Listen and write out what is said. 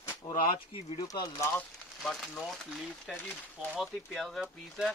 और आज की वीडियो का last but not least है जी, बहुत ही प्यारा पीस है।